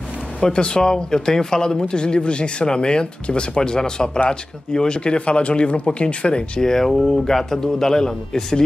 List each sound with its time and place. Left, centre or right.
0.4 s a man's voice: left
6.6 s a man's voice: centre